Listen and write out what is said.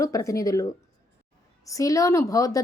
ప్రతినిధులు. సిలోను బౌద్ధ.